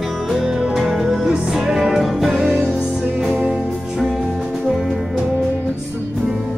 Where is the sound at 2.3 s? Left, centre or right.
Centre.